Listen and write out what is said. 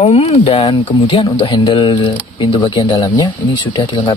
Dan kemudian untuk handle pintu bagian dalamnya ini sudah dilengkapi.